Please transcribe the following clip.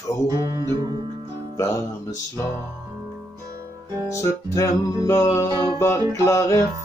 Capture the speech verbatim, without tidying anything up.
Får nog värmeslag. September vacklar.